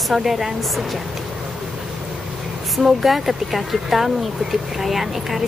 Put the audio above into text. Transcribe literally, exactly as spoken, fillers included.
Persaudaraan sejati. Semoga ketika kita mengikuti perayaan Ekaristi